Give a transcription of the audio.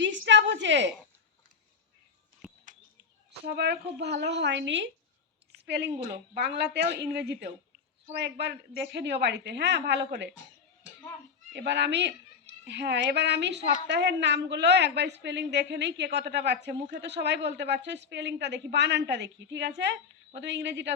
Disturb হচ্ছে। সবার খুব ভালো হয়নি স্পেলিংগুলো, বাংলাতেও ইংরেজিতেও। সবাই একবার দেখে নিও বাড়িতে, হ্যাঁ, ভালো করে। এবার আমি সপ্তাহের নামগুলো একবার স্পেলিং দেখে নিই কে কতটা পারছে। মুখে তো সবাই বলতে পারছো, স্পেলিংটা দেখি, বানানটা দেখি, ঠিক আছে? প্রথমে ইংরেজিটা।